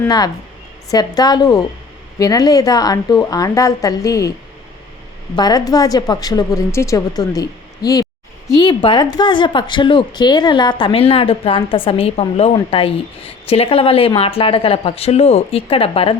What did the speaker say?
శబ్దాలు వినలేదా అంటూ ఆండాల్ తల్లి భరద్వాజ పక్షుల గురించి చెబుతుంది. ఈ భరద్వాజ పక్షులు కేరళ, తమిళనాడు ప్రాంత సమీపంలో ఉంటాయి. చిలకల వలె మాట్లాడగల పక్షులు ఇక్కడ.